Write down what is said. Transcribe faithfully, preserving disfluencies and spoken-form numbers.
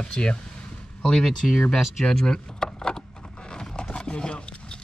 Up to you. I'll leave it to your best judgment. There you go.